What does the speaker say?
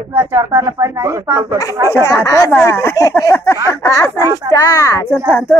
चढता पानी नहीं 5 चढता बा। स्टार्ट। चढता।